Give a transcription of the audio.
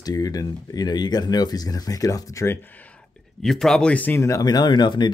dude, and you know, you got to know if he's going to make it off the train. You've probably seen, I mean, I don't even know if I need